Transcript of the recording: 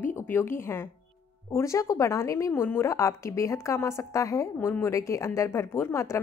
भी उपयोगी हैं। ऊर्जा को बढ़ाने में मुरमुरा आपकी बेहद काम आ सकता है। मुरमुरे के अंदर भरपूर मात्रा